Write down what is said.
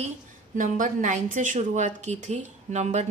Number 9 से शुरुआत की थी। नंबर